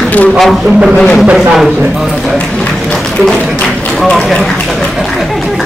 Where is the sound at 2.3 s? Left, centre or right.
Centre.